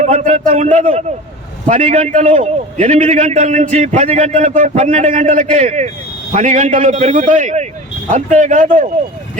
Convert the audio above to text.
భద్రత ఉండదు. పని గంటలు 8 గంటల నుంచి 10 గంటలకు 12 గంటలకి పని గంటలు పెరుగుతాయి. అంతేకాదు.